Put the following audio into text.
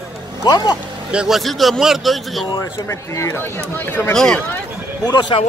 ¿Cómo? Que huesito de muerto, dice. No, eso es mentira. Eso es mentira. No. Puro sabor.